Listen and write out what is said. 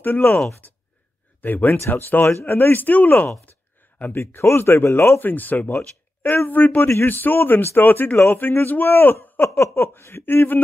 and laughed. They went outside and they still laughed. And because they were laughing so much, everybody who saw them started laughing as well. Even